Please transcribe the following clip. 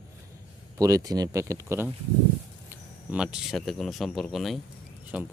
পলিথিনের প্যাকেট করা, মাটির সাথে কোনো সম্পর্ক নাই।